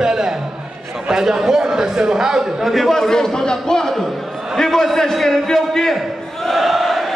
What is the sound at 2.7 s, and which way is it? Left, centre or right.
A man's voice, centre.